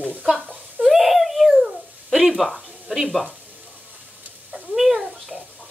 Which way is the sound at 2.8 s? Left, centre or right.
Centre.